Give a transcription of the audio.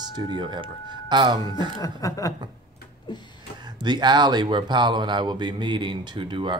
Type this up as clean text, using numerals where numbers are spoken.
Studio ever. The alley where Paolo and I will be meeting to do our